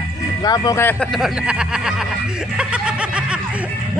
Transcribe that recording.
Gwapo kayo doon.